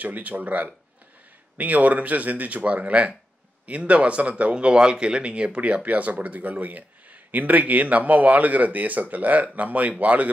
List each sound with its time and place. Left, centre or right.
0.0 s speech: right